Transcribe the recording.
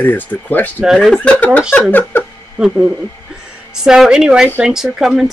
That is the question. That is the question. So anyway, thanks for coming.